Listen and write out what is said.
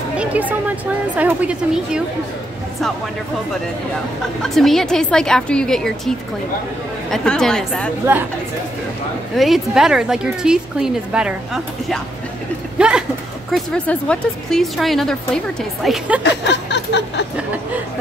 Thank you so much, Liz. I hope we get to meet you. It's not wonderful, but it, yeah. To me, it tastes like after you get your teeth cleaned at the dentist. Like that. It's better. Like your teeth cleaned is better. Yeah. Christopher says, what does please try another flavor taste like?